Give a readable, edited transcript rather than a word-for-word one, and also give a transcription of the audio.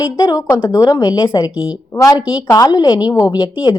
ఇద్దరూ కొంత దూరం వెళ్లేసరికి వారికి కాళ్ళు లేని ఓ వ్యక్తి.